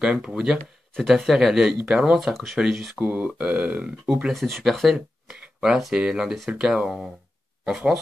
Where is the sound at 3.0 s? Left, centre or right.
Right.